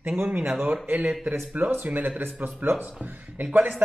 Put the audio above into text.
Tengo un minador L3 Plus y un L3 Plus Plus, el cual está